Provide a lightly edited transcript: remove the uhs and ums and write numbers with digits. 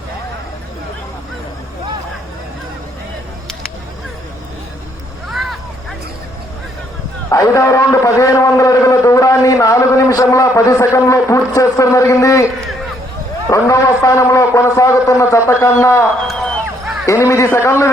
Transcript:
ఐదవ రౌండ్ 1500 అడుగుల దూరాన్ని 4 నిమిషముల 10 సెకండ్లు పూర్తి చేసుకోవడం జరిగింది. రెండవ స్థానంలో కొనసాగుతున్న జత కన్నా 8 సెకండ్లు.